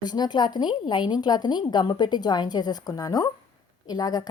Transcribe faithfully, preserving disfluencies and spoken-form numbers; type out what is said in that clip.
Original క్లాత్ని lining క్లాత్ని గమ్ము పెట్టి జాయిన్ చేసేసుకున్నాను. ఇలాగ.